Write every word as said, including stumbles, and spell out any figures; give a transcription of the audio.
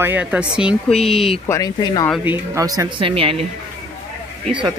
Olha, tá cinco e quarenta e nove, novecentos mililitros. E só tem.